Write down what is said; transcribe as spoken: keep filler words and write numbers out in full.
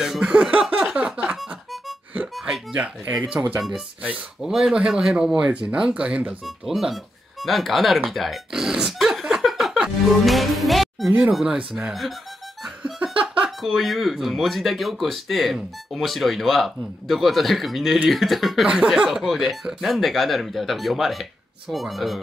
はい、じゃあ、えー、ちょもちゃんです。はい。お前のへのへのもえじ、なんか変だぞ。どんなの？なんかアナルみたい。ごめんね。見えなくないですね。こういうその文字だけ起こして、うん面白いのは、うんどことなく峰竜太風やと思うで、なんだかアナルみたいな多分読まれへん。そうかな。うん。